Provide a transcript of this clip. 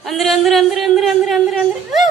வந்துரு வந்துரு வந்துரு வந்துரு வந்துரு வந்துரு வந்துரு.